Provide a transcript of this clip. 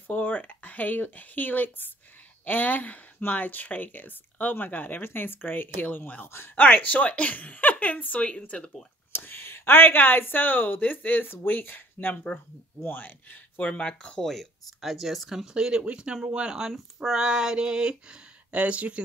Forward helix and my tragus. Oh my God, everything's great, healing well. All right, short and sweet and to the point. All right, guys, so this is week number 1 for my coils. I just completed week number 1 on Friday. As you can